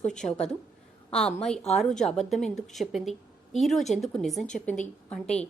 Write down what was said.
వచ్చావు కదూ, ఆ అమ్మాయి ఆ రోజు అబద్ధం ఎందుకు చెప్పింది, ఈ రోజు ఎందుకు నిజం చెప్పింది అంటే.